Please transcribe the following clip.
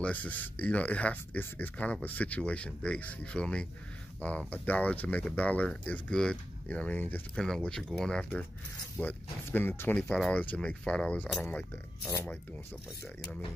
Unless it's, you know, it's kind of a situation based, you feel me? A dollar to make a dollar is good, you know what I mean? Just depending on what you're going after. But spending $25 to make $5, I don't like that. I don't like doing stuff like that, you know what I mean?